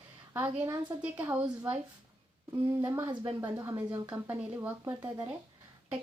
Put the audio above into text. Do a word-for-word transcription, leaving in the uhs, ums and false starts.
ಹಾಗೆ ನಾನು ಸದ್ಯಕ್ಕೆ ಹೌಸ್ ವೈಫ್. ನಮ್ಮ ಹಸ್ಬೆಂಡ್ ಬಂದು ಅಮೆಝಾನ್ ಕಂಪನಿಯಲ್ಲಿ ವರ್ಕ್ ಮಾಡ್ತಾ ಇದ್ದಾರೆ. ಟೆಕ್.